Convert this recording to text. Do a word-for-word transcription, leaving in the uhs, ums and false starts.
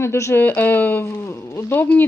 Дуже е, удобні.